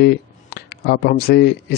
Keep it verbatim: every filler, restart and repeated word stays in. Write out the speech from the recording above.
आप हमसे इस।